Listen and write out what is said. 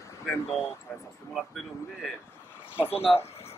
ブレンドを変えさせてもらってるんで、まあ、そんな。